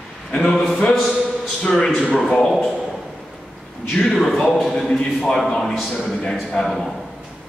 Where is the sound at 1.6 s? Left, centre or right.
Centre.